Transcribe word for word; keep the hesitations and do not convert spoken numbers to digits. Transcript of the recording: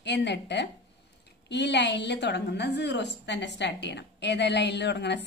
എന്നിട്ട് ഈ ലൈനിൽ തുടങ്ങുന്ന സീറോ തന്നെ സ്റ്റാർട്ട് ചെയ്യണം. ഏതാ ലൈനിൽ തുടങ്ങണ?